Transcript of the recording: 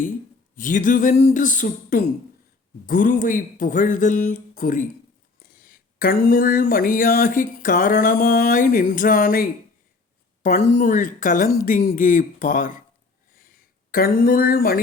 இதுவென்று சுட்டும் குருவை புகழ்தல் குறி. கண்ணுள் மணியாகிக் காரணமாய் நின்றானை பண்ணுள் கலந்திங்கே பார். கண்ணுள் மணி.